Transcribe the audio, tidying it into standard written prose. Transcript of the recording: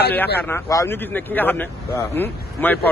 Yaakaar naa waaw ñu gis ne ki nga xam ne mooy.